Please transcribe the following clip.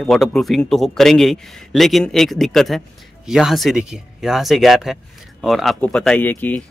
water proofing तो करेंगे ही, लेकिन एक दिक्कत है, यहाँ से देखिए, यहाँ से गैप है और आपको पता ही है कि